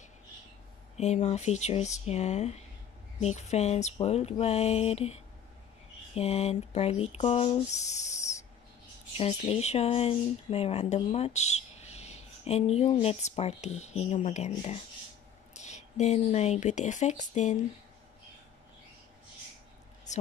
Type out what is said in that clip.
Ayan yung mga features niya. Make friends worldwide. Yan, private calls, translation, may random match, and yung let's party, yun yung maganda. Then, may beauty effects din.